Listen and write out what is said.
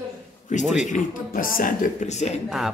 Questo è scritto passato e presente. Ah,